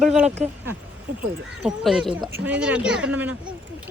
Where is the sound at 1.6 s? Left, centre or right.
Centre.